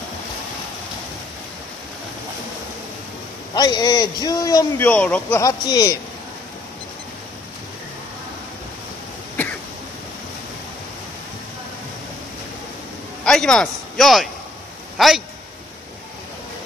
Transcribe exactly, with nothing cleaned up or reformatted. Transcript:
はい、えー、じゅうよんびょうろくはち。はい、いきます。よい。はい。